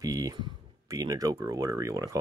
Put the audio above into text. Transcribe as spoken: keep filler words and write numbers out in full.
be being a joker or whatever you wanna call it.